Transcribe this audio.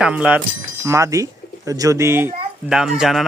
আমলার মাদি, যদি দাম জানান।